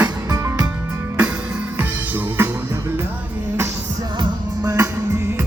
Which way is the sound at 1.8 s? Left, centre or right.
Right.